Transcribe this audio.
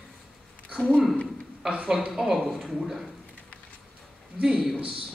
Kronen er falt av vårt hode. Ve oss.